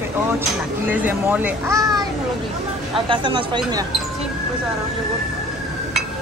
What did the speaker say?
Oh, chilaquiles de mole. Ay, no los vi. Acá están las fries, mira. Sí, puedes agarrar un yogur.